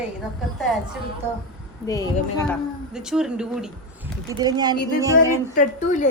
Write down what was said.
ഇതൊക്കെ തേച്ചെടുത്തോ. ദൈവമേ, കണ്ടാ ഇത് ചുരുണ്ട് കൂടി. ഇതിൽ ഞാൻ ഇത് ഇതുവരെ ഇട്ടിട്ടില്ല.